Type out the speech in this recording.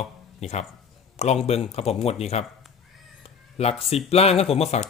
นี่ครับลองเบิงครับผมงวดนี้ครับ หลัก10ล่างครับผมมาฝาก